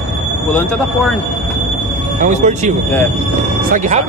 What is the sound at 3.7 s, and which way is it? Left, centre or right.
Speech, right.